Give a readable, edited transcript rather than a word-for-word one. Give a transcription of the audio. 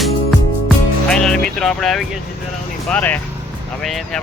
Finally મિત્રો, આપણે આવી ગયા છીએ તળાવની પારે. હવે અહીંયાથી.